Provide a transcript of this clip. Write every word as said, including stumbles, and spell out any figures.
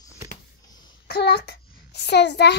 Cluck, says the